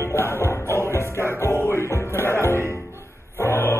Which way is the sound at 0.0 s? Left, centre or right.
Left.